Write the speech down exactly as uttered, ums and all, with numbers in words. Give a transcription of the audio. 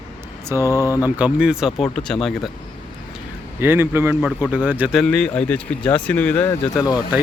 So ನಮ್ಮ company support ಚೆನ್ನಾಗಿದೆ. ಏನು ಇಂಪ್ಲಿಮೆಂಟ್ ಮಾಡಿಕೊಟ್ಟಿದ್ದಾರೆ, ಜೊತೆಯಲ್ಲಿ ಐದು ಎಚ್ ಪಿ ಜಾಸ್ತಿನೂ ಇದೆ, ಜೊತೆಲಿ ಟೈರ್.